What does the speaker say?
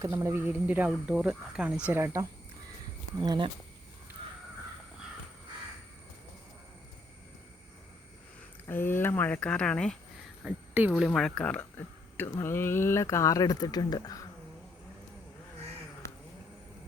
നമ്മുടെ വീടിന്റെ ഒരു ഔട്ട്ഡോർ കാണിച്ചു തരാം കേട്ടോ. അങ്ങനെ നല്ല മഴക്കാറാണേ, അടിപൊളി മഴക്കാറ്. നല്ല കാറെടുത്തിട്ടുണ്ട്.